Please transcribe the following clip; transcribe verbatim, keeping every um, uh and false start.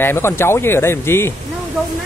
Mấy con cháu chứ ở đây làm chi?